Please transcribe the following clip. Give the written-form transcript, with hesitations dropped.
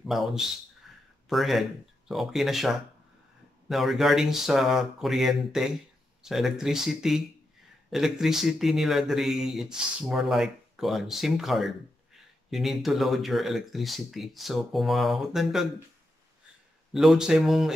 Pounds per head. So okay na siya. Now regarding sa kuryente, sa electricity nila diri, it's more like kuan, SIM card. You need to load your electricity. So kung mahutdan kag load sa imong